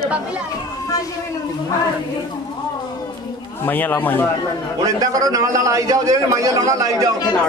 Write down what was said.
مائیاں لاؤ، مائیاں۔ ہن ایداں کرو، نال نال آئی جاؤ، جیہنے مائیاں لاؤنا لائی جاؤ۔